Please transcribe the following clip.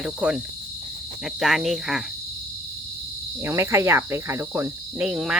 ทุกคน นะจ๊ะนี่ค่ะ ยังไม่ขยับเลยค่ะ ทุกคนนิ่งมาก